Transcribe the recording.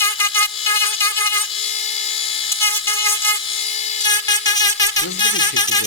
Hızlı bir şekilde.